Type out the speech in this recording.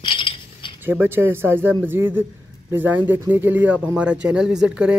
6 by 6 size है। मज़ीद design देखने के लिए आप हमारा चैनल विज़िट करें।